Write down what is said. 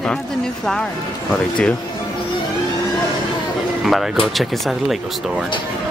They have the new flower. Oh, they do? I'm about to go check inside the Lego store.